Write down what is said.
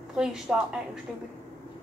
Please stop acting stupid.